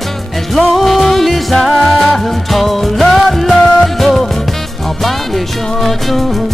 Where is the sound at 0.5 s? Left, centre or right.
Centre.